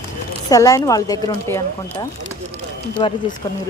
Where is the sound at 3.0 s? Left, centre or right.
Centre.